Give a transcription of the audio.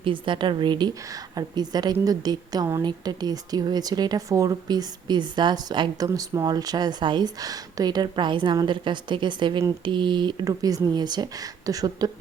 পিৎজাটা ready. আর পিৎজাটা কিন্তু দেখতে অনেকটা টেস্টি হয়েছিল। এটা 4 পিস পিৎজা, একদম স্মল সাইজ। তো এটার প্রাইস আমাদের কাছ থেকে 70 রুপিস নিয়েছে। তো 70।